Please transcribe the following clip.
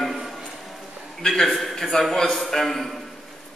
Because I was.